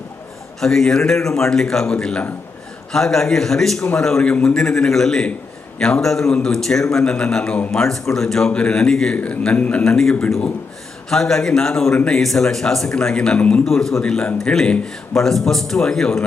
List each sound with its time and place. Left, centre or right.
0.6 s a man's voice: centre
9.1 s a man's voice: left
9.8 s a man's voice: centre
13.7 s a man's voice: centre